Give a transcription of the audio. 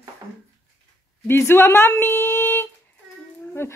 Bisous à mamie.